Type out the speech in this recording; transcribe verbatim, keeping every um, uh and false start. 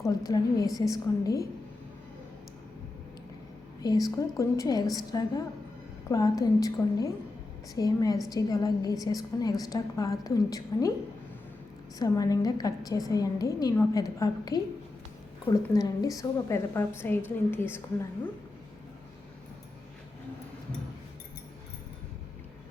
కొలతలను వేసేసుకోండి. వేసుకొని కొంచెం ఎక్స్ట్రాగా క్లాత్ ఉంచుకోండి. సేమ్ యాజ్ అలా గీసేసుకొని ఎక్స్ట్రా క్లాత్ ఉంచుకొని సమానంగా కట్ చేసేయండి. నేను మా పెద్ద పాపకి కుడుతున్నానండి. సో మా పెద్ద పాప సైజు నేను తీసుకున్నాను.